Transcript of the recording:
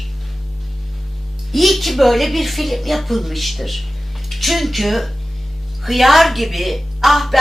İyi ki böyle bir film yapılmıştır. Çünkü hıyar gibi ah.